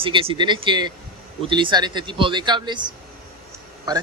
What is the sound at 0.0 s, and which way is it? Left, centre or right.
Speech, centre.